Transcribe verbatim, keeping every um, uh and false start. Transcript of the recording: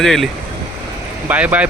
येयली. Bye bye.